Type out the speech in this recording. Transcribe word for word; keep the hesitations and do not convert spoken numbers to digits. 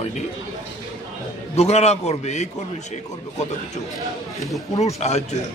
হয়নি। দোকানা করবে, এই করবে, সেই করবে, কত কিছু, কিন্তু কোনো সাহায্য।